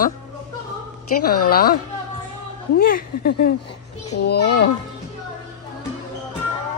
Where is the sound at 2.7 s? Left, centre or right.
Left.